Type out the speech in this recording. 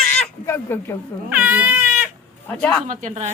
Go, go, go, go. Ada. Susumat yan, Ra.